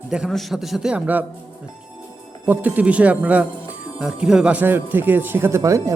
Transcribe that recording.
দেখানোর সাথে সাথে আমরা প্রত্যেকটি বিষয়ে আপনারা কীভাবে বাসায় থেকে শেখাতে পারেন।